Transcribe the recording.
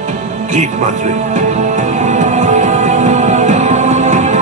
Git Madrid.